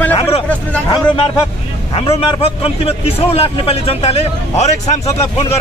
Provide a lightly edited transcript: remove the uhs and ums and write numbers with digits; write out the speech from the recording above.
हाम्रो मार्फत कम्तीमा 30 लाख नेपाली जनताले हरेक सांसदलाई फोन।